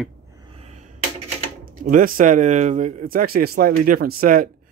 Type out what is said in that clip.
This set is, it's actually a slightly different set.